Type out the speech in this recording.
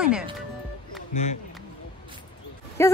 いね。ね。